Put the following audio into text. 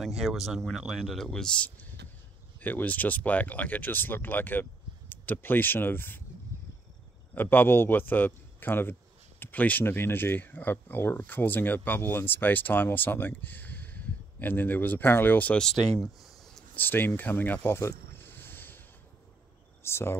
Thing here was in when it landed, it was just black. Like it just looked like a depletion of a bubble with a kind of a depletion of energy, or causing a bubble in space-time or something. And then there was apparently also steam coming up off it. So.